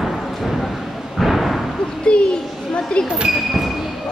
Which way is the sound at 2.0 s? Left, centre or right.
Left.